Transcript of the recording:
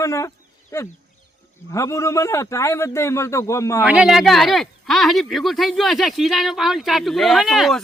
ને તે હમુનું મને ટાઈમ જ નહીં મળતો ગોમમાં મને લાગે અરે હા હજી ભેગું થઈ ગયો હશે શીરાનો પાહુલ ચા ટુકડો હે ને.